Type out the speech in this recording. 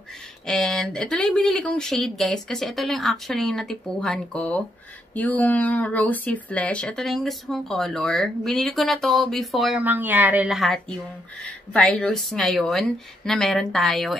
And ito lang yung binili kong shade, guys. Kasi ito lang actually yung natipuhan ko. Yung Rosy Flesh. Ito lang yung gusto kong color. Binili ko na to before mangyari lahat yung virus ngayon na meron tayo.